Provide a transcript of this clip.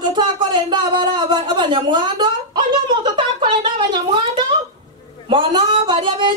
Takorenda abara abanyamwando. Onye omonto takorenda abanyamwando. Mono baria.